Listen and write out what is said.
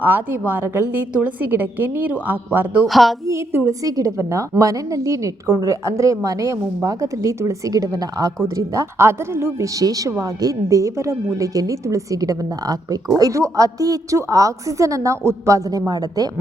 ಆದಿವಾರಗಳಲ್ಲಿ ತುಳಸಿ ಗಿಡಕ್ಕೆ ನೀರು ಹಾಕಬಾರ್ದು. ಹಾಗೆಯೇ ತುಳಸಿ ಗಿಡವನ್ನ ಮನೆಯಲ್ಲಿ ನೆಟ್ಕೊಂಡ್ರೆ, ಅಂದ್ರೆ ಮನೆಯ ಮುಂಭಾಗದಲ್ಲಿ ತುಳಸಿ ಗಿಡವನ್ನ ಹಾಕೋದ್ರಿಂದ, ಅದರಲ್ಲೂ ವಿಶೇಷವಾಗಿ ದೇವರ ಮೂಲೆಯಲ್ಲಿ ತುಳಸಿ ಗಿಡವನ್ನ ಹಾಕ್ಬೇಕು. ಇದು ಅತಿ ಹೆಚ್ಚು ಆಕ್ಸಿಜನ್ ಅನ್ನ ಉತ್ಪಾದನೆ ಮಾಡುತ್ತೆ.